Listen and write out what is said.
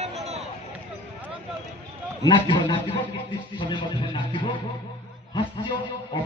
ନାଚିବ, ନାଚିବ, କିଛି ସମୟ ମଧ୍ୟରେ ନାଚିବ ହାସ୍ୟ।